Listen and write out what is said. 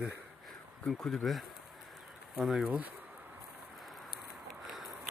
Bakın kulübe, ana yol.